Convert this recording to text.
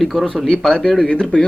குறை சொல்லி பல பேரோட எதிர்ப்பையும்